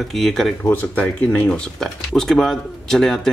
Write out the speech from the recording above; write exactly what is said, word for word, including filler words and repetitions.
कि ये करेक्ट हो सकता है कि नहीं हो सकता है। उसके बाद चले आते हैं।